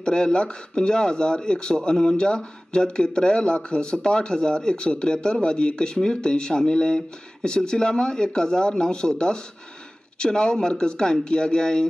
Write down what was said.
3,50,149 जबकि 3,67,173 वादी कश्मीर ते शामिल हैं। इस सिलसिला में 1910 चुनाव मरकज़ कायम किया गया है।